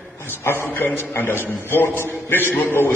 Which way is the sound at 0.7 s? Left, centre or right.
Left.